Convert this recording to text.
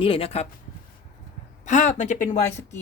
นี้เลยนะครับ ภาพมันจะเป็น wide screen.